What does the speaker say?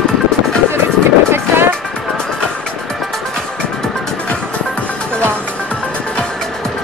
Ручки прокачаем. Класс.